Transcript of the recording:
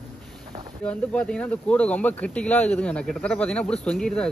இது வந்து பார்த்தீங்கன்னா இந்த கூடை ரொம்ப கிரிட்டிக்கலாக இருக்குதுங்க. நான் கிட்டத்தட்ட பார்த்தீங்கன்னா பிடிச்சி தொங்கிட்டு தான்.